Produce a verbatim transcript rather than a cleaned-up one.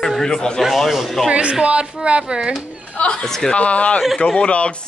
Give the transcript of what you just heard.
Beautiful, so Hollywood's calling. Crew squad forever. Let's get it. Ha ha ha, go Bulldogs.